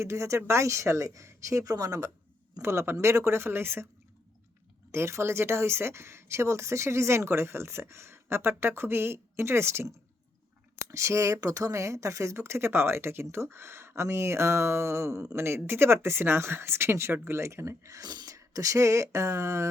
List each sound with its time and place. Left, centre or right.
0.0 s speech: right
2.6 s speech: right
4.9 s speech: right
10.8 s speech: right